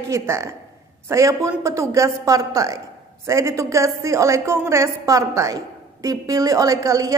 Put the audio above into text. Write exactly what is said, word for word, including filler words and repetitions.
Kita. Saya pun petugas partai. Saya ditugasi oleh Kongres Partai, dipilih oleh kalian.